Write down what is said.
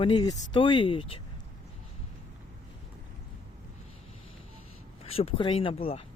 Вони відстоюють, щоб Україна була.